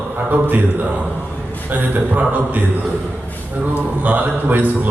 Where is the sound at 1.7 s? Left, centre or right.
Right.